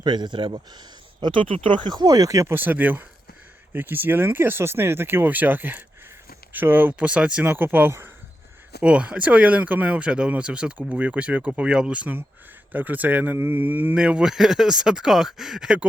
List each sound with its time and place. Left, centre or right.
0.0 s speech: right
2.5 s speech: right; by 15.9 s centre